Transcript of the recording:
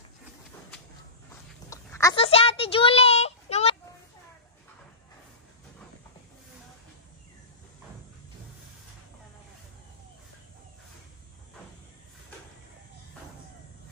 Asa si Ate Julie?